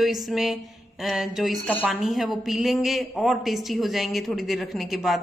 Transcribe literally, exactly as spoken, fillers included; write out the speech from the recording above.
तो इसमें जो इसका पानी है वो पी लेंगे और टेस्टी हो जाएंगे थोड़ी देर रखने के बाद।